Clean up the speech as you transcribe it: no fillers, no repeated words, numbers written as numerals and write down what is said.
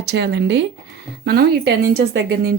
చేయాలండి. మనం ఈ 10 ఇంచెస్ దగ్గర నుంచి.